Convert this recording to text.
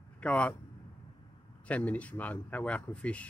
Go out 10 minutes from home. That way I can fish.